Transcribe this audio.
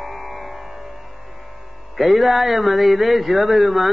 கைலாய மலையிலே சிவபெருமான்.